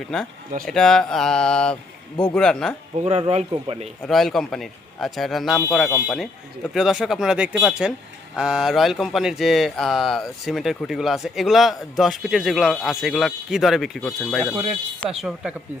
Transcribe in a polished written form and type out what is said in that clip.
না? 10। এটা বগুড়ার না? Bogura royal company. Royal কোম্পানির। আচ্ছা, এটা নাম করা কোম্পানি। তো প্রিয় দর্শক, আপনারা দেখতে পাচ্ছেন রয়্যাল কোম্পানির যে সিমেন্টের খুঁটিগুলো আছে, এগুলা 10 ফিটের যেগুলো আছে, এগুলা কি দরে বিক্রি করছেন ভাই? রেট 400 টাকা পিস।